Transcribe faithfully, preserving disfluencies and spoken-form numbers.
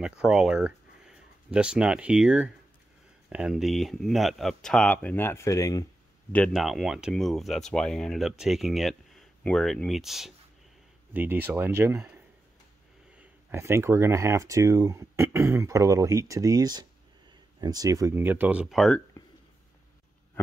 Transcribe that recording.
The crawler, this nut here and the nut up top in that fitting did not want to move. That's why I ended up taking it where it meets the diesel engine. I think we're gonna have to put a little heat to these and see if we can get those apart.